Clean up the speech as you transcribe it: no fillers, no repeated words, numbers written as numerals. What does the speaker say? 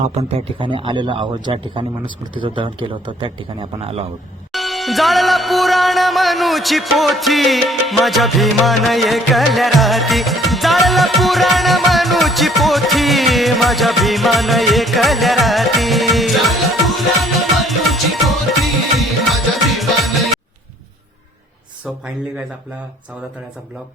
आपण त्या ठिकाणी आलेलो आहोत, ज्या ठिकाणी मनुस्मृतीचं दहन केलं होतं त्या ठिकाणी आपण आलो आहोत. जाळला पुराण मनूची पोथी, माझ्या भीमान एकल्या राहती. जाळला पुराण मनूची पोथी, माझ्या भीमान एकल्या राहती. So finally guys, आपला 14 तळ्याचा ब्लॉग.